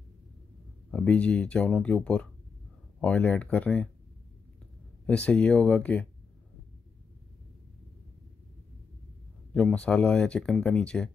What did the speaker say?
अभी जी चावलों के ऊपर ऑयल ऐड कर रहे हैं। इससे ये होगा कि जो मसाला है चिकन का नीचे।